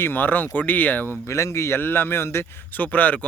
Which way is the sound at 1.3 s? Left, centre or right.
Left.